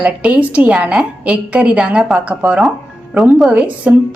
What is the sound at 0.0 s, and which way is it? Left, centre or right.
A woman's voice, centre.